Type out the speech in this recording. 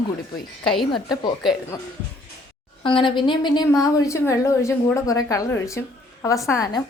കൂടിപ്പോയി, കൈ നൊറ്റ പോക്കായിരുന്നു. അങ്ങനെ പിന്നെയും പിന്നെയും മാവൊഴിച്ചും വെള്ളം ഒഴിച്ചും കൂടെ കുറേ കളർ ഒഴിച്ചും അവസാനം.